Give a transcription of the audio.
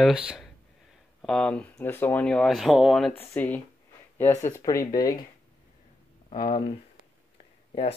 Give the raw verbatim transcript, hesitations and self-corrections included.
Um, this is the one you guys all wanted to see. Yes, it's pretty big. Um, yeah.